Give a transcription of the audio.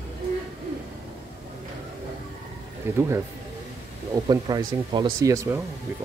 They do have an open pricing policy as well, with